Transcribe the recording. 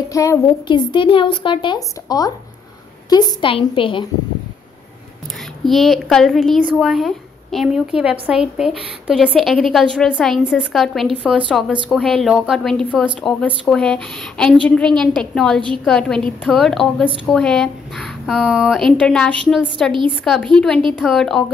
है वो किस दिन है उसका टेस्ट और किस टाइम पे है। ये कल रिलीज़ हुआ है एएमयू की वेबसाइट पे। तो जैसे एग्रीकल्चरल साइंसेस का 21 अगस्त को है, लॉ का 21 अगस्त को है, engineering and technology का 23 अगस्त को है, इंटरनेशनल स्टडीज़ का भी 23 अगस्त।